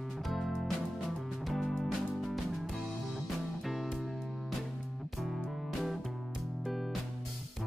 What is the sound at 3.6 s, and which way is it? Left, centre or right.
Music, centre.